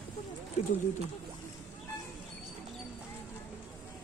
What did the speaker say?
তুই তুল, তুই তুল।